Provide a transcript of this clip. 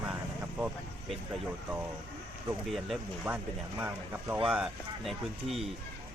มานะครับก็เป็นประโยชน์ต่อโรงเรียนและหมู่บ้านเป็นอย่างมากนะครับ เพราะว่าในพื้นที่